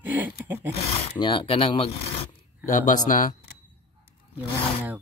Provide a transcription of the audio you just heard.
Nya kanang magdabas na. Yung mga.